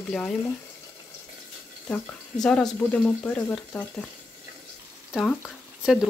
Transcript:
Обробляємо. Так, зараз будемо перевертати. Так, це